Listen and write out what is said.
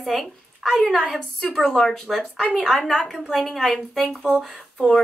Saying, I do not have super large lips. I mean, I'm not complaining. I am thankful for